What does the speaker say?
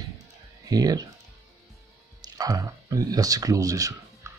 Here, let's close this.